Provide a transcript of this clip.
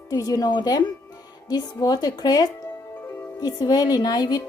Do you know them? This watercress is very nice with.